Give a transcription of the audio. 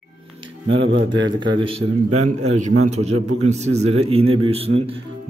Merhaba değerli kardeşlerim, ben Ercüment Hoca. Bugün sizlere iğne büyüsünün